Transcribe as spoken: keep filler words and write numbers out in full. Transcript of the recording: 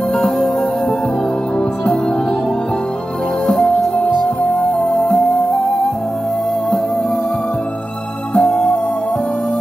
(no speech)